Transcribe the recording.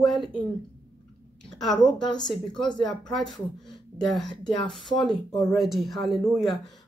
In arrogancy, because they are prideful, they are falling already. Hallelujah.